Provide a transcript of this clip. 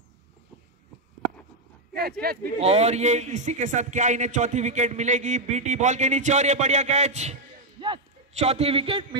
और ये इसी के साथ क्या इन्हें चौथी विकेट मिलेगी? बीटी बॉल के नीचे और ये बढ़िया कैच, चौथी विकेट।